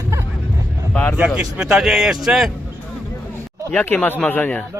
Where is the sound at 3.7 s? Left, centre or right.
Centre.